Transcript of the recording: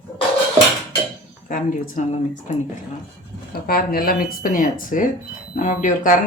கரண்டி வச்சு நல்லா மிக்ஸ் பண்ணிக்கலாம். இப்போ பாருங்கள், எல்லாம் மிக்ஸ் பண்ணியாச்சு. நம்ம இப்படி ஒரு கரண்டி.